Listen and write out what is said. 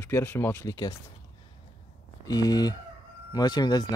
Już pierwszy moczlik jest. I możecie mi dać znać.